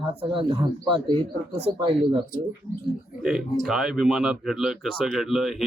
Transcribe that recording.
हा सगळा घातपात आहे, तर कसं पाहिलं जातं? ते काय विमानात घडलं, कसं घडलं हे.